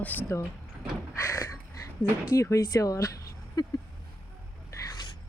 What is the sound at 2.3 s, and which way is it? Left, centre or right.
Speech, left.